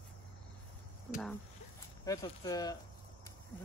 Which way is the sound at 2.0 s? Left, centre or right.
Centre.